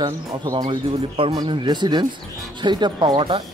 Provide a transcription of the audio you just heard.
অথবা আমরা যদি বলি পার্মানেন্ট রেসিডেন্স, সেইটা পাওয়াটা।